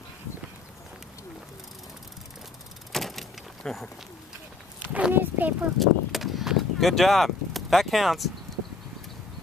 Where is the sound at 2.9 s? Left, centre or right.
Centre.